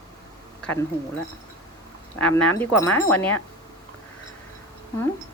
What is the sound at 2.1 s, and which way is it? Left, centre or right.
Speech, centre.